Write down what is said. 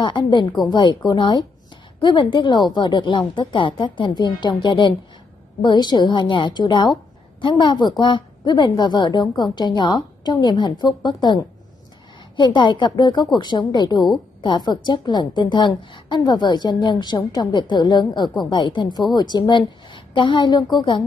Anh Bình cũng vậy, cô nói. Quý Bình tiết lộ vợ được lòng tất cả các thành viên trong gia đình bởi sự hòa nhã chu đáo. Tháng 3 vừa qua, Quý Bình và vợ đón con trai nhỏ trong niềm hạnh phúc bất tận. Hiện tại cặp đôi có cuộc sống đầy đủ, cả vật chất lẫn tinh thần. Anh và vợ doanh nhân sống trong biệt thự lớn ở quận 7, thành phố Hồ Chí Minh. Cả hai luôn cố gắng.